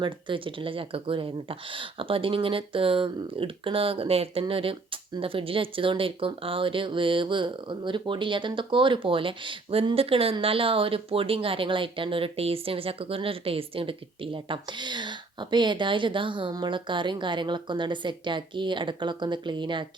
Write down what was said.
എടുത്ത് വെച്ചിട്ടുള്ള ചക്കക്കുരുവായിരുന്നു കേട്ടോ. അപ്പോൾ അതിനിങ്ങനെ എടുക്കണ നേരത്തെ തന്നെ ഒരു എന്താ ഫ്രിഡ്ജിൽ വെച്ചതുകൊണ്ടായിരിക്കും ആ ഒരു വേവ് ഒരു പൊടിയില്ലാത്ത എന്തൊക്കെയോ ഒരു പോലെ വെന്തിക്കണ, എന്നാലും ആ ഒരു പൊടിയും കാര്യങ്ങളായിട്ടാണ് ഒരു ടേസ്റ്റ്, ചക്കക്കുരുവിന്റെ ഒരു ടേസ്റ്റ് ഇങ്ങോട്ട് കിട്ടിയില്ല കേട്ടോ. അപ്പോൾ ഏതായാലും ഇതാ നമ്മളെ കറിയും കാര്യങ്ങളൊക്കെ ഒന്നാണ്ട് സെറ്റാക്കി അടുക്കളൊക്കെ ഒന്ന് ക്ലീനാക്കി.